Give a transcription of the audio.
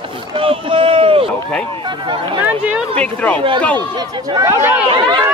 Go blue! Okay. Come on, Jude. Big throw. Go!